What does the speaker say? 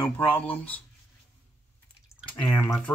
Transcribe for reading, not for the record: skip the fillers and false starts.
No problems. And my